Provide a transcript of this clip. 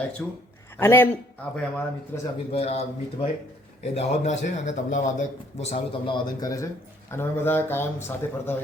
છું. અને આ ભાઈ અમારા મિત્ર છે અમિતભાઈ, આ મિતભાઈ એ દાહોદના છે અને તબલા વાદક, બહુ સારું તબલા વાદન કરે છે અને અમે બધા કાયમ સાથે ફરતા હોઈએ.